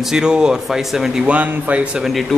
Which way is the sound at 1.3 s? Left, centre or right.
Right.